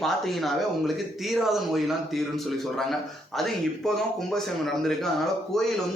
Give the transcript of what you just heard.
பார்த்தீங்கன்னாவே உங்களுக்கு தீராத நோயெல்லாம் தீரும்னு சொல்லி சொல்றாங்க. அது இப்போதான் கும்பாபிஷேகம் நடந்திருக்கு. அதனால கோயில் வந்து